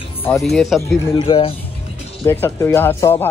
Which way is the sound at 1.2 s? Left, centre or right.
Centre.